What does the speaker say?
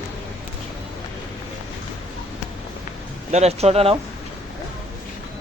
দাদা, স্ট্রটা নাও।